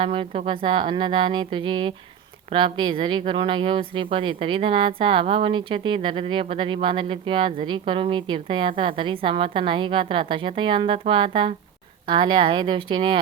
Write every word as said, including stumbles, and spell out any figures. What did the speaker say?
मिळतो कसा? अन्नदाने तुझी प्राप्ती जरी करून घेऊ श्रीपती, तरी धनाचा अभाव निश्चती. दरिद्र्य पदरी बांधले तुया. जरी करू मी तीर्थयात्रा, तरी सामर्थ्य नाही गात्रा. तशातही अंधत्व आता आले आहे दृष्टीने.